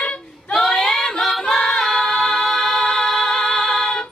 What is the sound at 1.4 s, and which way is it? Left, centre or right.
Music, centre.